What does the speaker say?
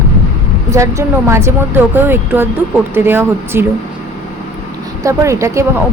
যার জন্য মাঝে মধ্যে ওকেও একটু আধটু করতে দেওয়া হচ্ছিল। তারপর এটাকে।